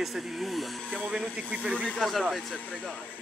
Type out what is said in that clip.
Di nulla. Siamo venuti qui per L'unica salvezza è pregare.